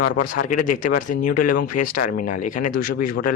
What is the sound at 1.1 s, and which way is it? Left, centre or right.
Speech, left.